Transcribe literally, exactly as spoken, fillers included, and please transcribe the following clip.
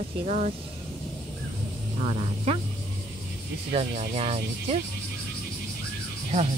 しごし。トラちゃん。後ろにはにゃんちゅ。にゃん。